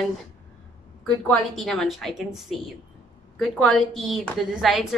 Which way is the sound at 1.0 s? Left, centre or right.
Centre.